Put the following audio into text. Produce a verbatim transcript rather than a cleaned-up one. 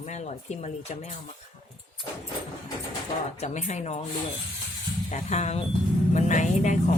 ไม่อร่อยพี่มารีจะไม่เอามาขาย ก็จะไม่ให้น้องด้วย แต่ทางวันไหนได้ของ